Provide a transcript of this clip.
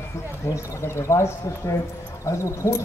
Test unter Beweis gestellt. Also tot.